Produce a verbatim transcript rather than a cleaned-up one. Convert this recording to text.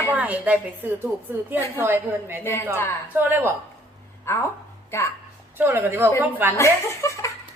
บ่ให้ได้ไปซื้อถูกซื้อเทียนซอยเพิ่นแหม่ แม่นจ้ะ โชว์เลยบ่ เอากะ โชว์แล้วก็สิบอกความฝันเด้